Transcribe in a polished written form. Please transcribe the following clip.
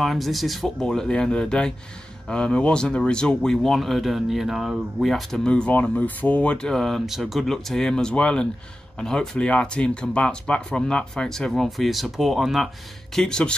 This is football at the end of the day. It wasn't the result we wanted, and you know, we have to move on and move forward. So good luck to him as well, and hopefully our team can bounce back from that. Thanks everyone for your support on that. Keep subscribing.